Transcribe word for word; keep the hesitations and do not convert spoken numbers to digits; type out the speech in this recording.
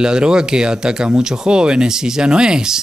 La droga que ataca a muchos jóvenes y ya no es.